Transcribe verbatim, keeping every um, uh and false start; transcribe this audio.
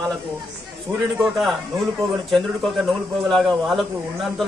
వాళ్ళకు సూర్యునికి ఒక నూలు పోగును, చంద్రుడికి ఒక నూలు పోగులాగా వాళ్ళకు ఉన్నంత.